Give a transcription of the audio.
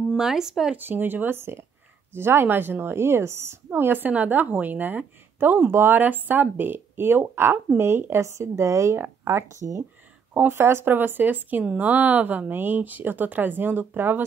Mais pertinho de você. Já imaginou isso? Não ia ser nada ruim, né? Então, bora saber. Eu amei essa ideia aqui. Confesso para vocês que, novamente, eu tô trazendo para vocês.